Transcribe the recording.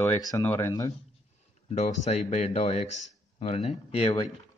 X എന്ന് പറയുന്നത് dou psi by dou x എന്ന് പറഞ്ഞ് എ വൈ.